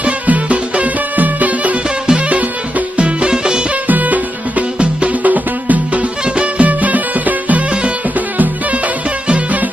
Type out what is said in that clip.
(no speech)